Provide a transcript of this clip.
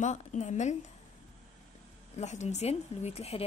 نعمل، لاحظوا مزيان، لويت الحريره.